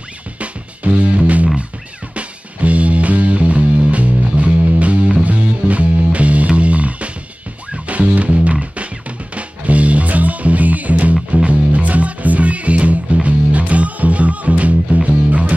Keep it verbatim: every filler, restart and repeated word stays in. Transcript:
(no speech)